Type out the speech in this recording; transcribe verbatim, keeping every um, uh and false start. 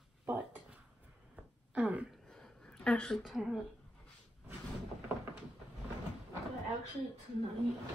But, um, actually tonight, but actually tonight.